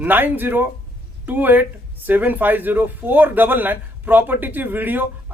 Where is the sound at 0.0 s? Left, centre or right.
Right.